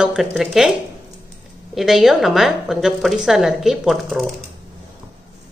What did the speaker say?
அளவுக்கு எடுத்திருக்கேன். இதையும் நம்ம கொஞ்சம் பொடிசாக நறுக்கி போட்டுக்கிறோம்.